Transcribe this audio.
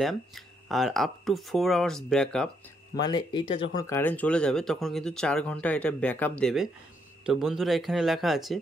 R up to 4 hours backup, মানে এটা যখন কারেন্ট চলে যাবে তখন কিন্তু 4 ঘন্টা এটা ব্যাকআপ দেবে। তো বন্ধুরা, এখানে লেখা আছে।